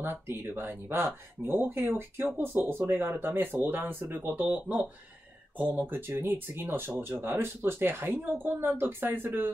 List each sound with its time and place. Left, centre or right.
0.6 s speech: right